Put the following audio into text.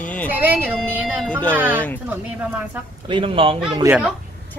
เซเว่นอยู่ตรงนี้เดินเข้ามาถนนเมนประมาณสัก นี่น้องๆไปโรงเรียน เนอะ